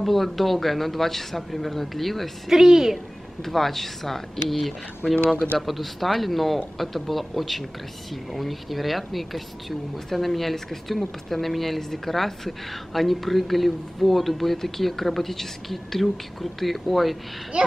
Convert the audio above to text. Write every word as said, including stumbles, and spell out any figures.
Было долгое, но два часа примерно длилось. Три! Два часа. И мы немного, да, подустали, но это было очень красиво. У них невероятные костюмы. Постоянно менялись костюмы, постоянно менялись декорации. Они прыгали в воду, были такие акробатические трюки крутые. Ой. Я